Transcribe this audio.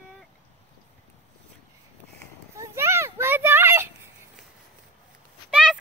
So that was our